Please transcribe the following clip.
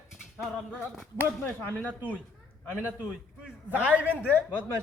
হারাম বদমাইশ, আমি না তুই, আমি না তুই। তুই যাইবেন দে। বদমাইশ।